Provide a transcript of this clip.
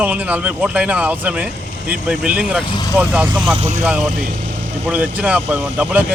ఉంది, 40 కోట్లైనా అవసరమే. ఈ బిల్డింగ్ రక్షించుకోవాల్సిన అవసరం మాకు ఉంది కాబట్టి ఇప్పుడు తెచ్చిన డబ్బులకి.